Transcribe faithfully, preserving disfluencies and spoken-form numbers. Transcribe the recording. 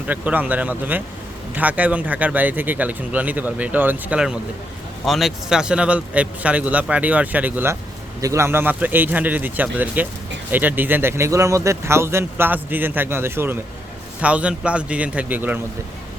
Contact করে অনলাইনের মাধ্যমে ঢাকা এবং ঢাকার বাইরে থেকে কালেকশনগুলো নিতে পারবে। এটা অরেঞ্জ কালারের মধ্যে অনেক ফ্যাশনেবল এই শাড়িগুলো, পার্টি ওয়ার শাড়িগুলো, যেগুলো আমরা মাত্র এইট হান্ড্রেডে দিচ্ছি আপনাদেরকে। এটা ডিজাইন দেখেন, এগুলোর মধ্যে thousand plus design থাকবে আমাদের শোরুমে, thousand plus design থাকবে এগুলোর মধ্যে।